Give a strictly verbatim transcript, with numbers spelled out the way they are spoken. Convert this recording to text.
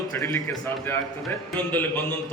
ತಡಿಲಿಕ್ಕೆ ಸಾಧ್ಯ ಆಗ್ತದೆ. ಜೀವನದಲ್ಲಿ ಬಂದಂತ.